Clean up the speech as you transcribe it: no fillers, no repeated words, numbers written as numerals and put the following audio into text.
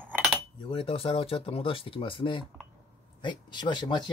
汚れたお皿をちょっと戻してきますね。はい、しばしお待ち。